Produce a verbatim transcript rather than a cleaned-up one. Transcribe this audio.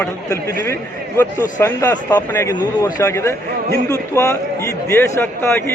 ಮಟ್ಟಕ್ಕೆ ತಲುಪಿದ್ದೀವಿ. ಇವತ್ತು ಸಂಘ ಸ್ಥಾಪನೆಯಾಗಿ ನೂರು ವರ್ಷ ಆಗಿದೆ. ಹಿಂದುತ್ವ ಈ ದೇಶಕ್ಕಾಗಿ.